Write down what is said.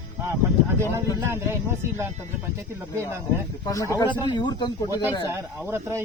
ಅದೇನಾದ್ರು ಇಲ್ಲ ಅಂದ್ರೆ, NOC ಇಲ್ಲ ಅಂತಂದ್ರೆ, ಪಂಚಾಯತಿ ಲಭ್ಯ ಇಲ್ಲ ಅಂದ್ರೆ ಡಿಪಾರ್ಟ್ಮೆಂಟ್ ಇವ್ರು ತಂದು ಕೊಟ್ಟಿದ್ದಾರೆ. ಗೊತ್ತಾಯ್ತು ಸರ್, ಅವ್ರ ಹತ್ರ.